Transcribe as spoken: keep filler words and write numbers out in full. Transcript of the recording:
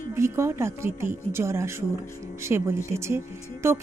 বিকট আকৃতি জ্বরাসুর। সে বলিতেছে, তোকে।